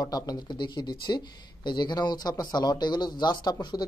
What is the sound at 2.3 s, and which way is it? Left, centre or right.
Speech, left.